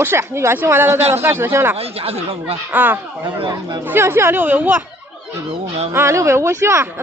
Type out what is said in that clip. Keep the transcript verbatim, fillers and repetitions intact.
不是，你要行咱都咱都合适行了。啊，行行，六百五。六百五啊，六百五行。